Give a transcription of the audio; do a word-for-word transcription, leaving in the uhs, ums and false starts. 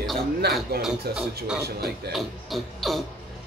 I'm not going into a situation like that.